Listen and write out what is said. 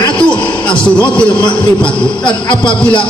Kasuratil ma'rifatu. Dan apabila